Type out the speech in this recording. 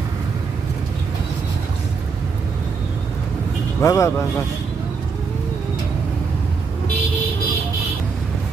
बस बस बस बस।